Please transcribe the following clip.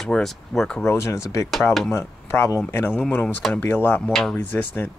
Where corrosion is a big problem, and aluminum is going to be a lot more resistant.